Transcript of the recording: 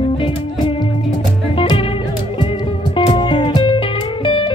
(no speech)